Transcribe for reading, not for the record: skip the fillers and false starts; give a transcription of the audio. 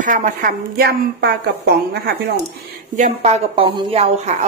พามาทำยำปลากระป๋องนะคะ พี่น้อง ยำปลากระป๋องของเยาค่ะ